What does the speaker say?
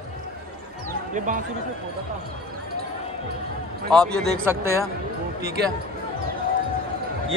ये बांसुरी से खोदा था। आप ये देख सकते हैं, ठीक है।